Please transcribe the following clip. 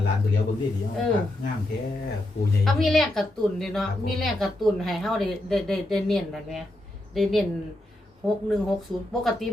หลานก็เหลียวเบิ่งดีๆ เออ งามแท้ปู่ใหญ่ เอามีแรงกระตุ้นเด้เนาะ ครับผม มีแรงกระตุ้นให้เฮาได้เน้นนั่นแหม ได้เน้น 61 60 ปกติ